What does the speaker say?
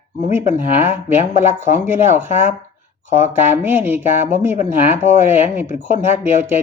บ่มีปัญหา แหวงบ่ลักของอยู่แล้วครับ ข้อกาเมนี่ก็บ่มีปัญหา เพราะว่าแหวงนี่เป็นคนฮักเดียวใจ